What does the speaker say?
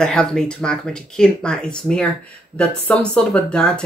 Heeft mee te maken met je kind, maar iets meer dat some sort of a data.